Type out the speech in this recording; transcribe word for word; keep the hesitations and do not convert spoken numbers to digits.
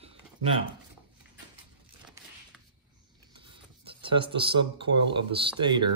Now, to test the subcoil of the stator,